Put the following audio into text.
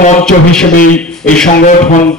মঞ্চ হিসেবেই এই সংগঠন।